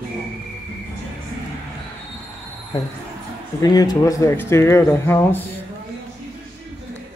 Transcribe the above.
Okay. Bring you towards the exterior of the house.